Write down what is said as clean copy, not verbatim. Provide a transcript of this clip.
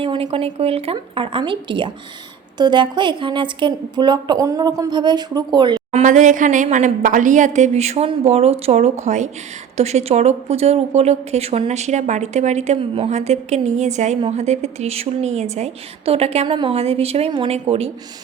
অনেক অনেক welcome. আর আমি প্রিয়া। তো দেখো এখানে আজকে ব্লগটা অন্যরকমভাবে শুরু করলাম। আমাদের এখানে মানে বালিয়াতে ভীষণ বড় চড়ক হয়। তো সে চড়ক পুজোর উপলক্ষে সন্ন্যাসীরা বাড়িতে বাড়িতে মহাদেবকে নিয়ে যায়, মহাদেবের ত্রিশূল নিয়ে যায়। তো ওটাকে আমরা মহাদেব হিসেবেই মনে করি।